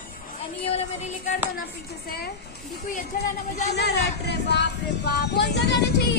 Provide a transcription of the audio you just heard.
यानी ये वाला मेरे लिए कर दो ना पीछे से। दी कोई अच्छा गाना बजा दो। रट रहे बाप रे बाप। कौन सा गाना चाहिए?